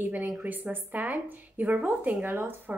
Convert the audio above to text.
Even in Christmas time, you were voting a lot for